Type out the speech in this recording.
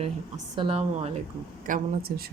আসসালামু আলাইকুম। কেমন আছেন?